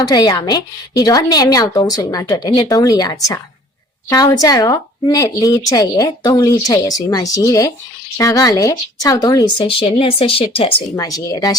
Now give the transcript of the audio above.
ထပ်ရမယ်။ဒီတော့2အမြောက်3ဆိုပြီးမှတွက်တယ်။2 3 4 6ဒါကိုကြတော့2 4ထက်ရယ်3 4ထက်ရယ်ဆိုပြီးမှရေးတယ်။ဒါကလည်း6 3 4 18 2 18ထက်ဆိုပြီးမှရေးတယ်။ဒါ